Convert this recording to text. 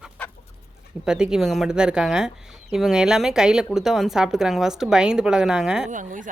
இப்போதைக்கு இவங்க மட்டும்தான் இருக்காங்க. இவங்க எல்லாமே கையில் கொடுத்தா வந்து சாப்பிட்டுக்கிறாங்க. ஃபஸ்ட்டு பயந்து பழகுனாங்க.